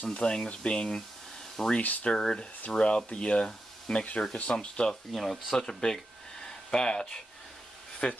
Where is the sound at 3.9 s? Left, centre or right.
Centre.